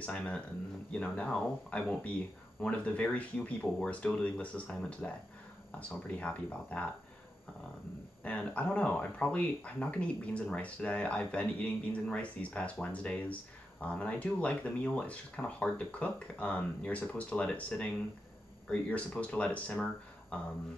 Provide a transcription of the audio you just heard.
Assignment, and now I won't be one of the very few people who are still doing this assignment today. So I'm pretty happy about that. And I don't know, I'm not gonna eat beans and rice today. I've been eating beans and rice these past Wednesdays, and I do like the meal. It's just kind of hard to cook. You're supposed to let it sitting, or you're supposed to let it simmer.